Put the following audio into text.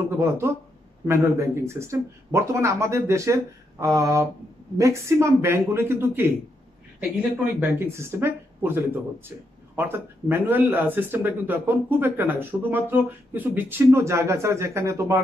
বলা হতো manual banking system. বর্তমানে আমাদের দেশের ম্যাক্সিমাম ব্যাংকগুলি কিন্তু কি ইলেকট্রনিক ব্যাংকিং সিস্টেমে পরিচালিত হচ্ছে। অর্থাৎ ম্যানুয়াল সিস্টেমটা কিন্তু এখন খুব একটা নাই, শুধুমাত্র কিছু বিচ্ছিন্ন জায়গা ছাড়া যেখানে তোমার।